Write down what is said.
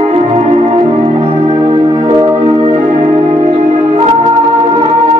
(no speech)